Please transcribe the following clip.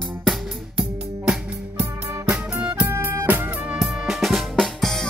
(no speech)